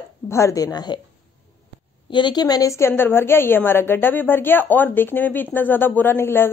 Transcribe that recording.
भर देना है। ये देखिए मैंने इसके अंदर भर गया, ये हमारा गड्ढा भी भर गया और देखने में भी इतना ज्यादा बुरा नहीं